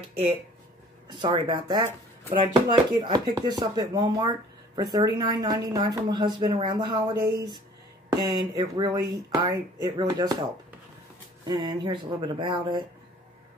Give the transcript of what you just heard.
It. Sorry about that. But I do like it. I picked this up at Walmart for $39.99 from my husband around the holidays. And it really does help. And here's a little bit about it.